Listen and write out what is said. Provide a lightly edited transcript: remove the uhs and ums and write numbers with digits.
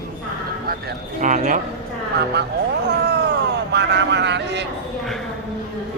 ป้าแตน อ่านแล้ว มามาโอ้ มานามานานี่เอง